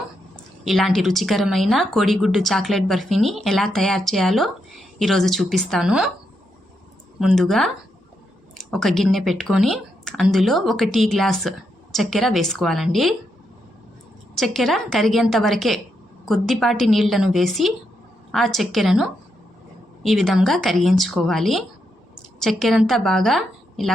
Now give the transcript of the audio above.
ఇలాంటి రుచికరమైన కోడిగుడ్డు చాక్లెట్ బర్ఫీని ఎలా తయారు చేయాలో ఈరోజు చూపిస్తాను. ముందుగా ఒక గిన్నె పెట్టుకొని అందులో ఒక టీ గ్లాస్ చక్కెర వేసుకోవాలండి. చక్కెర కరిగేంత వరకే కొద్దిపాటి నీళ్లను వేసి ఆ చక్కెరను ఈ విధంగా కరిగించుకోవాలి. చక్కెరంతా బాగా ఇలా